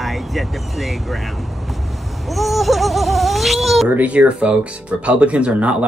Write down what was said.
At the playground. Heard it here, folks. Republicans are not allowed.